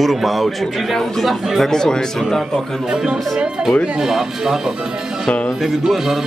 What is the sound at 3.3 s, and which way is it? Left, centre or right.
Speech, centre.